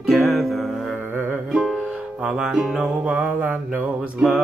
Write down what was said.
Together. All I know is love.